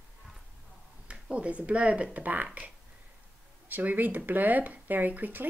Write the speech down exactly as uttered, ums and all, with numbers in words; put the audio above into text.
Oh, there's a blurb at the back. Shall we read the blurb very quickly?